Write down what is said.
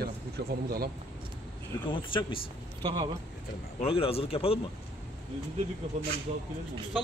Mikrofonumu da alalım. Mikrofon tutacak mıyız? Tutak abi. Ona göre hazırlık yapalım mı? Biz de mikrofonlarımızı alıp gelelim mi?